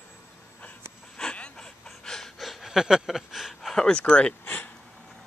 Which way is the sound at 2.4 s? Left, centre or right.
Centre.